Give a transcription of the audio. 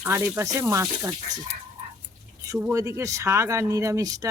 আর এপাশে মাছ কাটছি। শুভ এদিকে শাক আর নিরামিষটা।